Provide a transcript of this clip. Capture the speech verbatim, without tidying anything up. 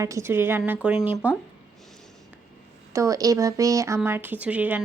খিচুড়ি রান্না করে নেব। তো এইভাবে আমার খিচুড়ি রান্না।